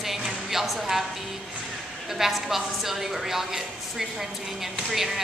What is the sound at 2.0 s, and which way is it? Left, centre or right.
A woman's voice, centre.